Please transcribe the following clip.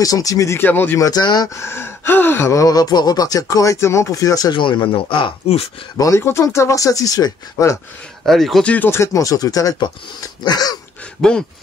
Son petit médicament du matin. Ah, on va pouvoir repartir correctement pour finir sa journée maintenant. Ah, ouf. Bon, on est content de t'avoir satisfait. Voilà. Allez, continue ton traitement surtout, t'arrêtes pas. Bon.